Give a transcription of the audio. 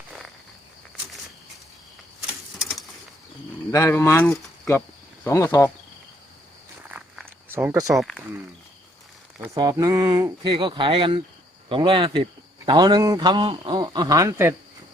ได้ประมาณเกือบ2 กระสอบ สองกระสอบ กระสอบหนึ่งที่เขาขายกัน250เตาหนึ่งทำเอาอาหารเสร็จ